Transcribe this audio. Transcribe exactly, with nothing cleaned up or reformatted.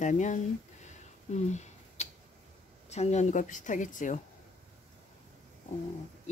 다면 음, 작년과 비슷하겠지요. 어,